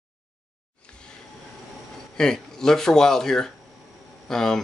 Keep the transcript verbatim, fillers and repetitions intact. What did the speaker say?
Hey, Live for Wild here. Um,